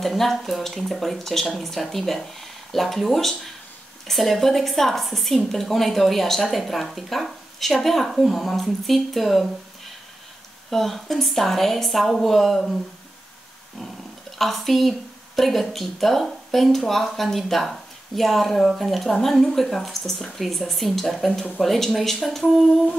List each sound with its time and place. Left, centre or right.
0.0 s a woman's voice: centre
10.7 s a woman's voice: centre
14.4 s a woman's voice: centre